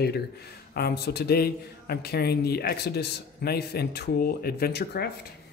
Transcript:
Later. So today I'm carrying the Exodus Knife and Tool Adventurecraft.